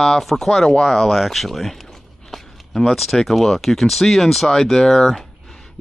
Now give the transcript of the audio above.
For quite a while, actually. And let's take a look. You can see inside there.